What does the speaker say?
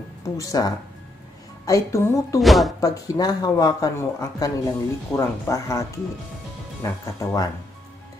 Pusa ay tumutuwad pag hinahawakan mo ang kanilang likurang bahagi ng katawan.